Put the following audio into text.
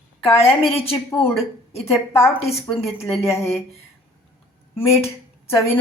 काळ्या मिरीची पूड इथे पाव टीस्पून घेतलेली आहे. मीठ चवीनुसार.